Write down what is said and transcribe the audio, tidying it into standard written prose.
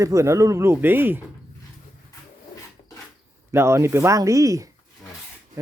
พื้นแล้วลูบๆดิ แล้วเอาอันนี้ไปวางดิ